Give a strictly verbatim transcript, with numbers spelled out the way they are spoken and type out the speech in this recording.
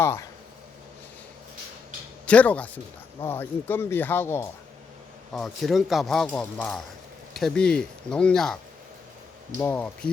제로 같습니다. 뭐 인건비하고 어, 기름값하고 뭐 퇴비, 농약, 뭐 비.